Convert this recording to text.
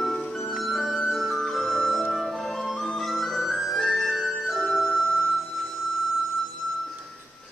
(no speech)